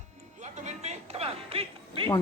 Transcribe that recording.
You want to beat me? Come on, beat, beat.